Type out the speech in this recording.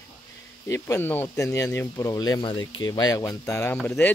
Y pues no tenía ni un problema de que vaya a aguantar hambre. De